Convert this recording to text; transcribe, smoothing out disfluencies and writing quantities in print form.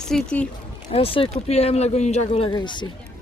City. A ja sobie kupiłem Lego Ninjago Legacy.